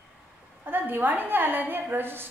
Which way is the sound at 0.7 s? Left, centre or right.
Right.